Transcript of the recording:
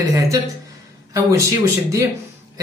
الهاتف. أول شيء واش دير؟